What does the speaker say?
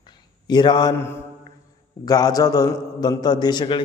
Iran, ಗಾಜಾದಂಥ ದೇಶಗಳಿಗೆ.